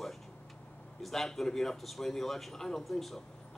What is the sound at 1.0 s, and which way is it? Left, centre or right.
A man's voice, centre.